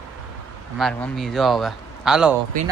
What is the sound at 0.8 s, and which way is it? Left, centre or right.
A man's voice, centre.